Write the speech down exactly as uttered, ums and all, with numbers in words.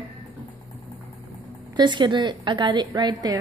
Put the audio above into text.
Just kidding, I got it right there.